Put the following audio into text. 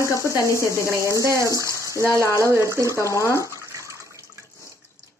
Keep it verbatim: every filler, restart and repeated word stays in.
Cup தண்ணி சேர்த்துக்கிறேன். எந்த இதால் அளவு எடுத்துக்கிட்டோமோ.